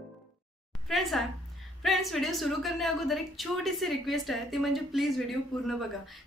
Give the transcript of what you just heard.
Friends, hi friends, video सुरू करण्या अगोदर एक छोटीशी रिक्वेस्ट आहे, ती म्हणजे प्लीज व्हिडिओ पूर्ण बघा.